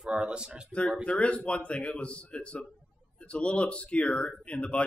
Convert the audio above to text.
For our listeners? There is one thing. It's a little obscure in the budget.